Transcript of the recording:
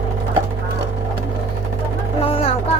น้องๆก็